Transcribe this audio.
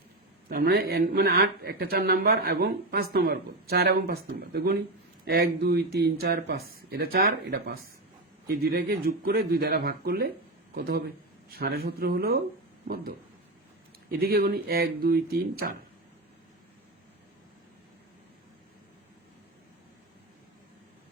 তার মানে এন মানে 8, একটা 4 নাম্বার এবং 5 নাম্বার পদ, 4 এবং 5 নাম্বার। তো গুনি 1 2 3 4 5, এটা 4 এটা 5, এই দুইটাকে যোগ করে 2 দ্বারা ভাগ করলে কত হবে? 17.5 হলো মধ্য। এদিকে গুনি 1 2 3 4।